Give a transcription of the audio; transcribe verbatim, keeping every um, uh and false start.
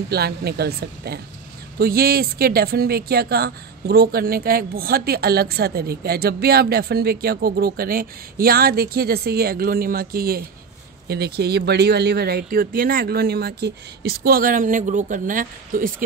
Plant निकल सकते हैं। तो ये इसके डेफनबेकिया का ग्रो करने का एक बहुत ही अलग सा तरीका है। जब भी आप डेफनबेकिया को ग्रो करें, या देखिए जैसे ये एग्लोनिमा की ये ये देखिए ये बड़ी वाली वैरायटी होती है ना एग्लोनिमा की, इसको अगर हमने ग्रो करना है तो इसके।